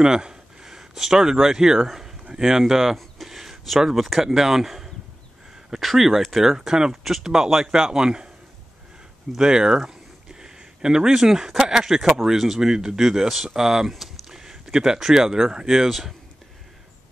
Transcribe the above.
Gonna started right here and started with cutting down a tree right there, kind of just about like that one there. And the reason, actually a couple reasons we need to do this, to get that tree out of there, is